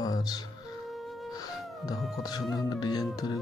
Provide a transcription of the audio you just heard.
আর দেখো কত সুন্দর সুন্দর ডিজাইন তৈরি।